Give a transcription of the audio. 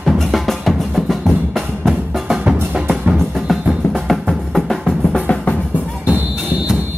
(no speech)